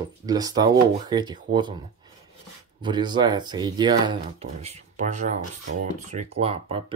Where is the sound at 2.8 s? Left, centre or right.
Centre.